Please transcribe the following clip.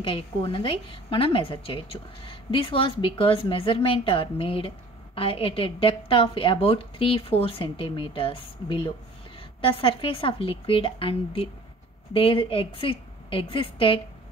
ఇంకా ఎక్కువ ఉన్నది మనం measure చేయొచ్చు. This was because measurement are made at a depth of about 3-4 centimeters below the surface of liquid and there existed.